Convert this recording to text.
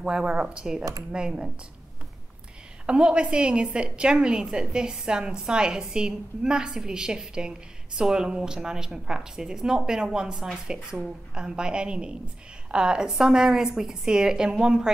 Where we're up to at the moment. And what we're seeing is that generally that this site has seen massively shifting soil and water management practices. It's not been a one-size-fits-all by any means. At some areas we can see it in one